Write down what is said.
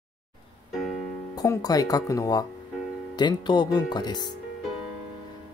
今回書くのは伝統文化です。